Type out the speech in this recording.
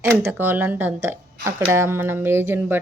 ఎంత కావాలంటే అంత. అక్కడ మనం ఏజ్ని బట్టి.